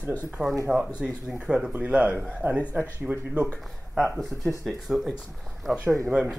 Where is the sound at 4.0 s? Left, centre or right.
Centre.